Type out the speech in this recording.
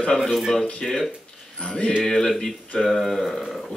Femme d'un banquier. Ah oui. Et elle habite au